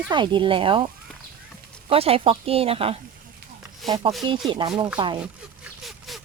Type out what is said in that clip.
ใส่ดินแล้ว ก็ใช้ฟอกกี้นะคะ ใช้ฟอกกี้ฉีดน้ำลงไป